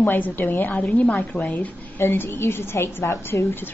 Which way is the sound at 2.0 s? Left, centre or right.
Left.